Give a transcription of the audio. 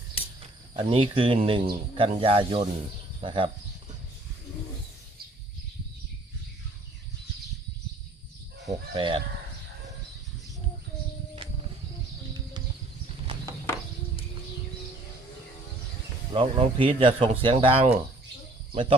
อันนี้คือ 1 กันยายนนะครับ 68 น้องพีทอย่าส่งเสียงดัง ไม่ต้อง